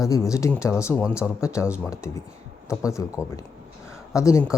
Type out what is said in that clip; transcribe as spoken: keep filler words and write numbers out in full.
ಹಾಗೆ visiting charges ಒಂದು ಸಾವಿರ ರೂಪಾಯಿ ಚಾರ್ಜ್ ಮಾಡ್ತೀವಿ, ತಪ್ಪಾಗಿ ತಿಳ್ಕೊಬೇಡಿ. ಅದು ನಿಮ್ಮ.